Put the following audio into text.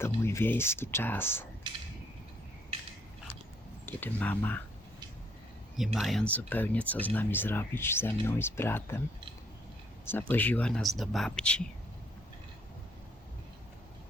To mój wiejski czas, kiedy mama, nie mając zupełnie co z nami zrobić, ze mną i z bratem, zawoziła nas do babci.